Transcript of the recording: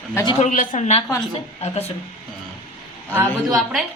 હજી થોડુંક લસણ નાખવાનું છે. આ કચરું. આ બધું આપણે.